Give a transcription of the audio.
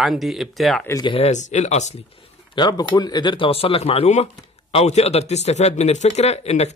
عندي بتاع الجهاز الأصلي. يا رب أكون قدرت أوصل لك معلومة أو تقدر تستفاد من الفكرة انك.